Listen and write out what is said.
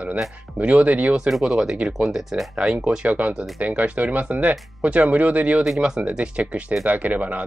どね、無料で利用することができるコンテンツね、LINE 公式アカウントで展開しておりますんで、こちら無料で利用できますんで、ぜひチェックしていただければな。